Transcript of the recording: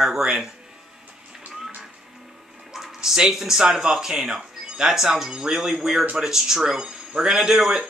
Alright, we're in. Safe inside a volcano. That sounds really weird, but it's true. We're gonna do it.